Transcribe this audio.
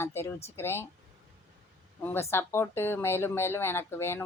தெரிவிச்சுக்கிறேன். உங்கள் சப்போர்ட்டு மேலும் மேலும் எனக்கு வேணும்.